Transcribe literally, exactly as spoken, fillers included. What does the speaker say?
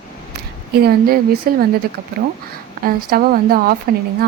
இது வந்து விசில் வந்ததுக்கப்புறம் ஸ்டவ்வை வந்து ஆஃப் பண்ணிவிடுங்க.